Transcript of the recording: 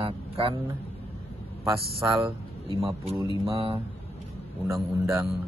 Pasal 55 Undang-Undang.